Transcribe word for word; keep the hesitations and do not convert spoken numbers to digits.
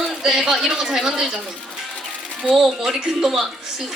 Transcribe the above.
대박, 이런 거 잘 만들잖아. 뭐 머리 큰 놈아.